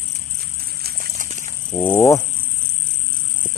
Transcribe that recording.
โห